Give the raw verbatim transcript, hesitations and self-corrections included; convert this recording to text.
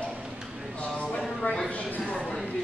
Uh, When she